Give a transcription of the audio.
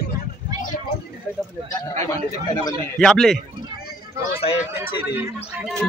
हे आपले. हो साहेब, त्यांचे ते.